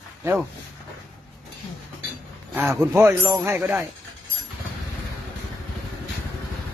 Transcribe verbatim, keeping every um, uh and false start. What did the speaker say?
เร็ว อ่า คุณพ่อลองให้ก็ได้